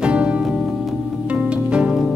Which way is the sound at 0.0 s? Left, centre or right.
Centre.